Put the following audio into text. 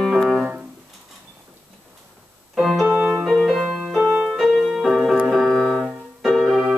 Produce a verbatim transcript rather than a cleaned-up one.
(no speech)